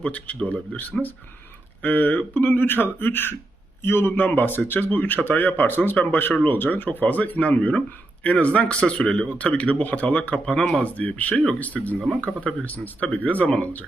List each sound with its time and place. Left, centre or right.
0.0 s speech: left
1.8 s speech: left
10.4 s speech: centre
10.8 s speech: left